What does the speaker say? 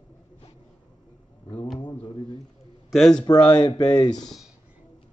Where are the 101s, ODB? Dez Bryant base.